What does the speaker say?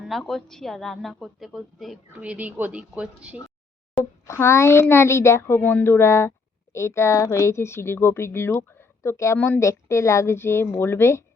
রান্না করছি আর রান্না করতে করতে একটু এদিক ওদিক করছি। তো ফাইনালি দেখো বন্ধুরা, এটা হয়েছে চিলিকপির লুক। তো কেমন দেখতে লাগছে বলবে।